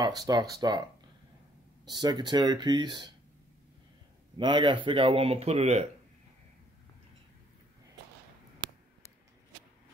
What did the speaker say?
Stock, stock. Secretary piece. Now I gotta figure out where I'm gonna put it at.